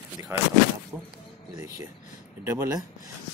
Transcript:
दिखा देता हूँ आपको। ये देखिए डबल है।